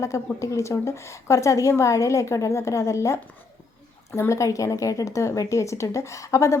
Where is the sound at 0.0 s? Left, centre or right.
Left.